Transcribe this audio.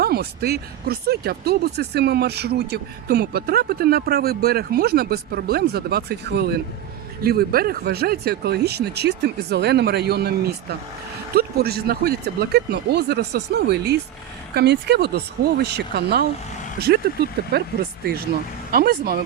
Мости, курсують автобуси семи маршрутів, тому потрапити на правий берег можна без проблем за 20 хвилин. Лівий берег вважається екологічно чистим і зеленим районом міста. Тут поруч знаходяться Блакитне озеро, Сосновий ліс, Кам'янське водосховище, канал. Жити тут тепер престижно. А ми з вами